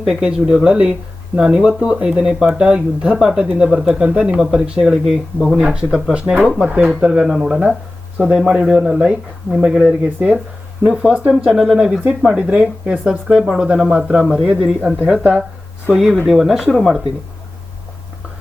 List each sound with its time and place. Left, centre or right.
0.0 s speech: centre
5.6 s speech: centre
10.8 s a man's voice: centre
14.3 s a man's voice: centre